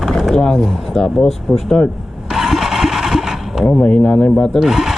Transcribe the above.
Yan, tapos push start. Oh, mahina na yung battery.